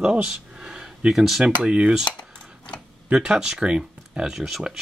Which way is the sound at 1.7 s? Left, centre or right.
Right.